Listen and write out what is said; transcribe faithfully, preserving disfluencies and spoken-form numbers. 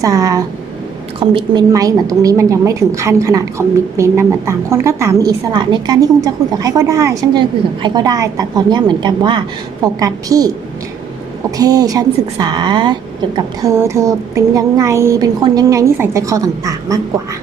จะ commitment ไหมเหมือนตรงนี้มันยังไม่ถึงขั้นขนาด commitment นะเหมือนต่างคนก็ต่างมีอิสระในการที่คุณจะคุยกับใครก็ได้ ฉันจะคุยกับใครก็ได้ แต่ตอนเนี้ยเหมือนกันว่าโฟกัสที่ โอเค ฉันศึกษาเกี่ยวกับเธอ เธอเป็นยังไง เป็นคนยังไงนิสัยใจคอต่างๆ มากกว่า